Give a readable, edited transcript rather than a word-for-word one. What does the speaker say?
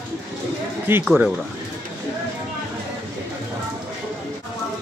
কি করে ওরা?